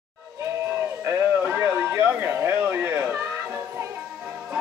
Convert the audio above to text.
Hell yeah, the youngin', hell yeah.